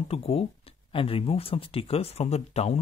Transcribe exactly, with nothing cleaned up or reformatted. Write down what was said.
To go and remove some stickers from the download.